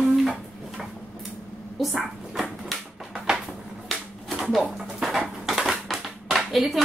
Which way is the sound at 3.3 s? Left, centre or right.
Centre.